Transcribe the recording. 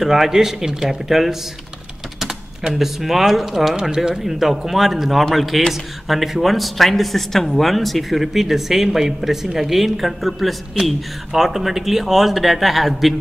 Rajesh in capitals and small and in the Kumar in the normal case. And if you once train the system once, if you repeat the same by pressing again Ctrl plus E, automatically all the data has been